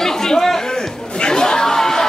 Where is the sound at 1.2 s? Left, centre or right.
Centre.